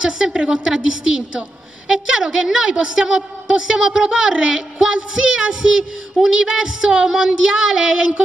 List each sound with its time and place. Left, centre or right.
0.0 s speech: centre